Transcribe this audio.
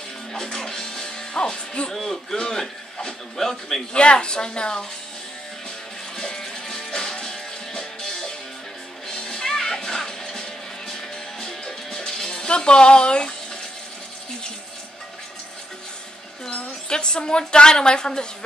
Oh, you. Oh, good. A welcoming party. Yes, I know. Goodbye. Get some more dynamite from this.